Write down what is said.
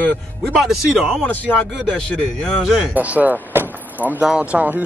We about to see though. I want to see how good that shit is. You know what I'm saying? Yes, sir. So I'm downtown Houston.